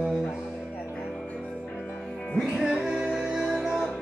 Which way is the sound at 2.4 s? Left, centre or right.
Centre.